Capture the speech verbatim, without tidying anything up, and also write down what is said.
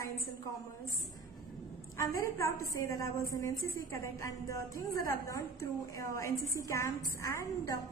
Science and Commerce. I'm very proud to say that I was an N C C cadet, and the things that I've learned through uh, N C C camps and uh,